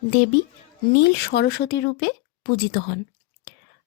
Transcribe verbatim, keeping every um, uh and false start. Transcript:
দেবী নীল সরস্বতী রূপে পূজিত হন।